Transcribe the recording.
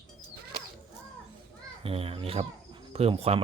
นี่ครับ เพิ่มความ